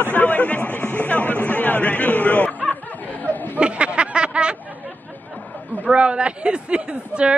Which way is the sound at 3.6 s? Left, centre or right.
Right.